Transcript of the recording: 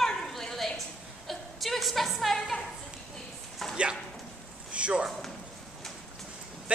Pardonably late. Do express my regrets, if you please. Yeah, sure.